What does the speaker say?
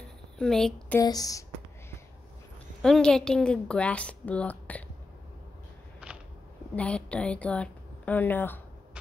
Make this. I'm getting a grass block that I got. Oh no.